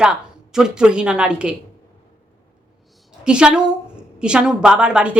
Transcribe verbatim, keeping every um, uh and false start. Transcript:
চরিত্রহীনা নারীকে। কিষাণু, কিষাণুর বাবার বাড়িতে।